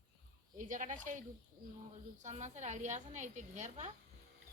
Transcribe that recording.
এই জায়গাটা সেই রূপচাঁদ মাছের আড়ি আছে না, এইটা ঘের পা।